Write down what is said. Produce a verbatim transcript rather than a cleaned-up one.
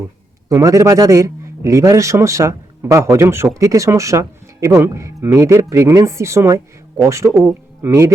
তোমাদের বা যাদের লিভারের সমস্যা বা হজম শক্তিতে সমস্যা এবং মেয়েদের প্রেগনেন্সির সময় কষ্ট ও মেয়েদের।